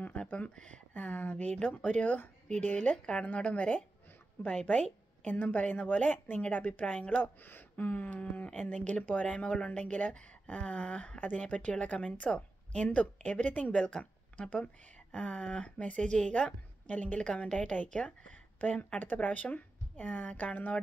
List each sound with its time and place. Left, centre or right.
0.0 s a sound: left
0.9 s speech: left
2.6 s a sound: left
3.5 s a woman's voice: left
5.3 s a sound: left
5.6 s a woman's voice: left
6.1 s a woman's voice: left
6.5 s a woman's voice: left
7.7 s a sound: left
8.2 s a woman's voice: left
11.1 s a woman's voice: left
13.7 s a woman's voice: left
17.2 s a woman's voice: left